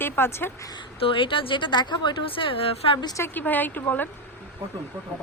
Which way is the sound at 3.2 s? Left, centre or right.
Left.